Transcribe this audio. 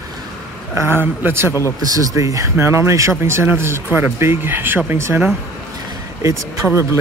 Let's have a look. This is the Mount Ommaney Shopping Centre. This is quite a big shopping centre. It's probably